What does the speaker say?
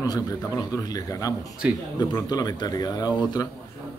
Nos enfrentamos nosotros y les ganamos. Sí. De pronto la mentalidad era otra.